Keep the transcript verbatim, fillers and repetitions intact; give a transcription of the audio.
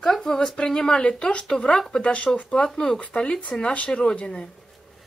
Как вы воспринимали то, что враг подошел вплотную к столице нашей Родины?